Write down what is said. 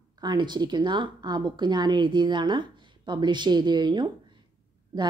കാണിച്ചിരിക്കുന്ന ആ ബുക്ക് ഞാൻ എഴുതിയതാണ്, പബ്ലിഷ് ചെയ്ത് കഴിഞ്ഞു.